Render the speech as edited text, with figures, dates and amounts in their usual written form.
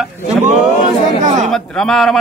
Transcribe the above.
Shrimad Ramarama.